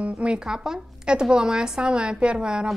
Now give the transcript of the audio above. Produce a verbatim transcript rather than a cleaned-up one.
мейкапа. Это была моя самая первая работа.